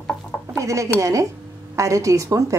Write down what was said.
അപ്പോൾ ഇതിലേക്ക് ഞാൻ അര ടീസ്പൂൺ.